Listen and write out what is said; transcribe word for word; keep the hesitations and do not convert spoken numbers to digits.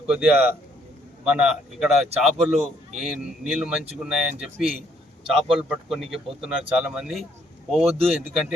కొద్దిగా మన ఇక్కడ చేపలు ఈ నీళ్లు మంచిగా ఉన్నాయని చెప్పి చేపలు పట్టుకొని పోతున్నారు చాలామంది. పోవద్దు, ఎందుకంటే.